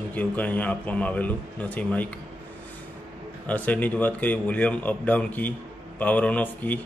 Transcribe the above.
કે એવું કંઈ અહીંયા આપવામાં આવેલું નથી માઇક. આ સાઈડની જો વાત કરીએ, volume up down key, power on off key.